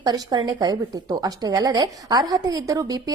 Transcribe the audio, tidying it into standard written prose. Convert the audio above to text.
ಪರಿಷ್ಕರಣೆ ಕೈಬಿಟ್ಟಿತ್ತು. ಅಷ್ಟೇ ಅಲ್ಲದೆ ಅರ್ಹತೆ ಇದ್ದರೂ ಬಿಪಿಎಲ್.